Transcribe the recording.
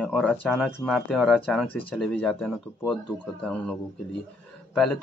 और अचानक से मारते हैं और अचानक से चले भी जाते हैं ना, तो बहुत दुख होता है उन लोगों के लिए। पहले।